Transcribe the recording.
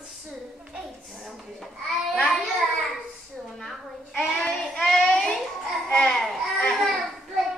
是 H。来，是我拿回去。 A A A。